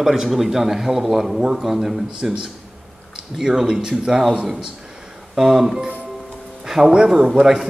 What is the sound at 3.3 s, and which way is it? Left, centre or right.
Speech, centre.